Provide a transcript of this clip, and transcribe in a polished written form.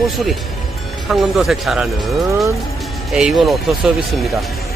수리 황금도색 잘하는 A1 오토 서비스입니다.